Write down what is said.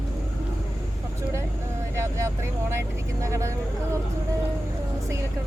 കുറച്ചുകൂടെ രാത്രിയും ഓണായിട്ടിരിക്കുന്ന കടകൾക്ക് കുറച്ചുകൂടെ സെയിലൊക്കെ.